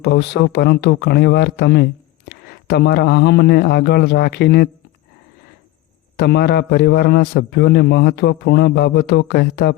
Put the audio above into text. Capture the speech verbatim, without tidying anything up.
અનુભવશો, પરંતુ ઘણીવાર તમે તમારા અહમને આગળ રાખીને તમારા પરિવારના સભ્યોને મહત્વપૂર્ણ બાબતો કહેતા.